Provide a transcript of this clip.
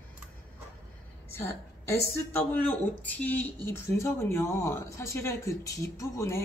자, SWOT 이 분석은요, 사실은 그 뒷부분에